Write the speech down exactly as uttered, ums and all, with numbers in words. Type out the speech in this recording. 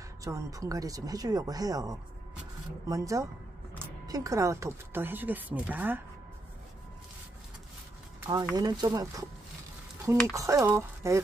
좀 분갈이 좀 해주려고 해요. 먼저 핑크라우터부터 해주겠습니다. 아, 얘는 좀 분이 커요.